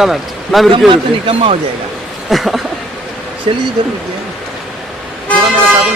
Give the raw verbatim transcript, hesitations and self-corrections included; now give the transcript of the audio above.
Ma'am ma'am रुकिए रुकिए। निकम्मा हो जाएगा। चलिए इधर रुकिए थोड़ा मेरा साबुन।